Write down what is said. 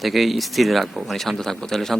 থেকে স্থির রাখবো, মানে শান্ত থাকবো। তাহলে শান্ত।